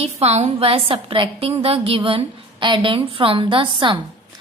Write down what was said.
Found by subtracting the given addend from the sum.